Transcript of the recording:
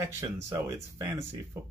Action. So it's fantasy football.